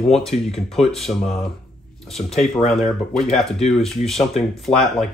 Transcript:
You want to, you can put some tape around there, but what you have to do is use something flat like